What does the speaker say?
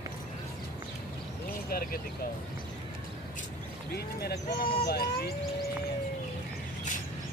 Zoom करके दिखाओ, बीच में रखो ना मोबाइल, बीच में।